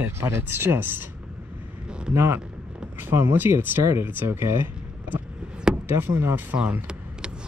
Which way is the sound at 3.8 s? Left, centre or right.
Right.